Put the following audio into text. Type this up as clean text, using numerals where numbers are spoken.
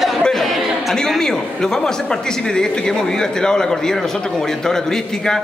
Bueno, amigos míos, los vamos a hacer partícipes de esto que hemos vivido a este lado de la cordillera nosotros como orientadora turística.